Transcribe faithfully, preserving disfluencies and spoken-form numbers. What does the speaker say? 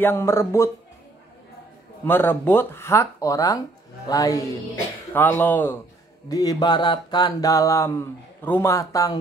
Yang merebut merebut hak orang lain. Kalau diibaratkan dalam rumah tangga.